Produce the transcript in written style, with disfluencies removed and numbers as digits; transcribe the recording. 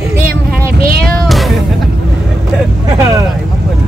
เต็มคาราเบล